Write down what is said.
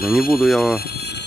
Не буду я.